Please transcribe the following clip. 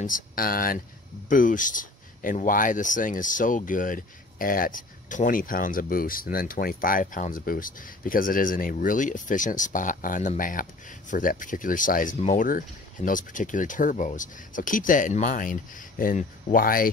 On boost and why this thing is so good at 20 pounds of boost and then 25 pounds of boost, because it is in a really efficient spot on the map for that particular size motor and those particular turbos. So keep that in mind and why.